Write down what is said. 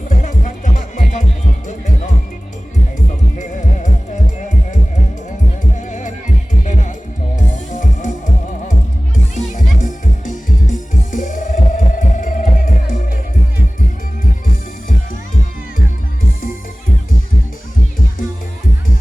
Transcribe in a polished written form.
ได้นั่งขันจะมักไม่ทันให้สมเทินได้น้อง ให้สมเทิน ได้นั่งน้อง